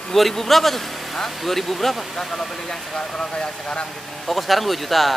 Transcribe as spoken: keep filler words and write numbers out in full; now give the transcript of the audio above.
dua ribu berapa tuh? Hah? dua ribu berapa? Enggak, kalau beli yang sekarang, kalau kayak sekarang gini. Oh, kok sekarang dua juta.